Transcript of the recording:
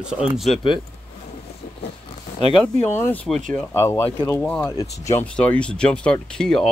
Let's unzip it. And I got to be honest with you, I like it a lot. It's a jump start. I used to jumpstart the Kia.